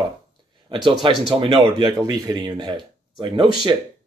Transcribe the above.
Until Tyson told me no, it'd be like a leaf hitting you in the head. It's like, no shit.